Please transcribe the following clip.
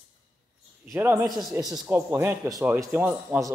Geralmente esses copos correntes, pessoal, eles têm umas